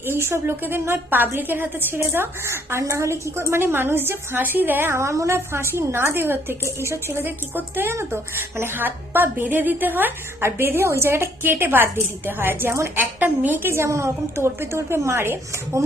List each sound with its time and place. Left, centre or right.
0.0 s a woman's voice: right
13.0 s a woman's voice: right